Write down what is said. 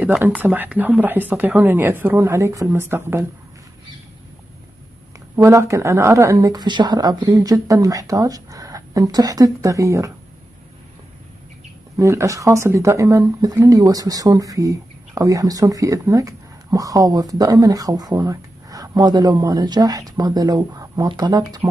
إذا أنت سمحت لهم راح يستطيعون أن يأثرون عليك في المستقبل. ولكن أنا أرى أنك في شهر أبريل جدا محتاج أن تحدث تغيير من الأشخاص اللي دائما مثل اللي يوسوسون فيه أو يهمسون في إذنك مخاوف، دائما يخوفونك. ماذا لو ما نجحت؟ ماذا لو ما طلبت؟